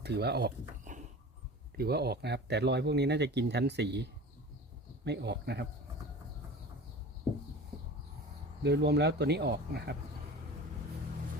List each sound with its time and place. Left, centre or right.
0.0 s speech: right
1.7 s speech: right
5.0 s speech: right
8.6 s speech: right